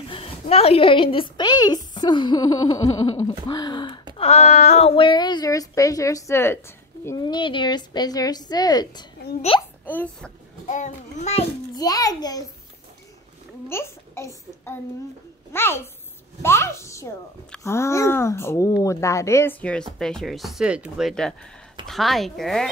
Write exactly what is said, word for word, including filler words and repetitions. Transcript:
Now you're in the space. Ah, uh, where is your special suit? You need your special suit. This is um, my Jagger. This is um, my special. Ah, oh, that is your special suit with the tiger.